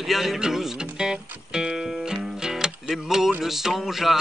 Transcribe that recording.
Bien du blues. Les mots ne sont jamais.